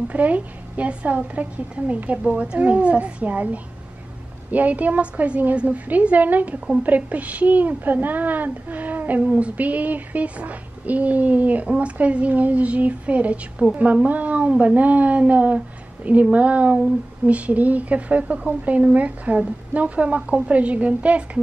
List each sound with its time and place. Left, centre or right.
0.1 s a woman's voice: right